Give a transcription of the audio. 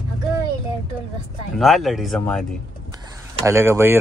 نو لړی زما دي. هلکه به.